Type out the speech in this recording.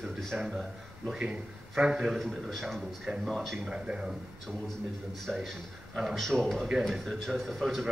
Of December, looking frankly a little bit of a shambles, came marching back down towards the Midland Station. And I'm sure, again, if the photograph